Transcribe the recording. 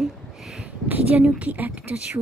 কি যেন কি একটা।